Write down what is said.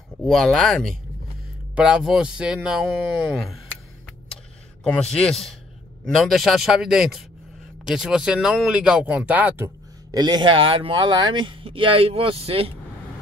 O alarme para você não, como se diz, não deixar a chave dentro. Porque se você não ligar o contato, ele rearma o alarme e aí você